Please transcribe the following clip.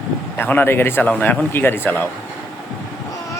এখন আর এই গাড়ি চালাও না, এখন কি গাড়ি চালাও?